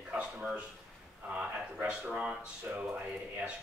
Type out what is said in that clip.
Customers at the restaurant, so I had asked.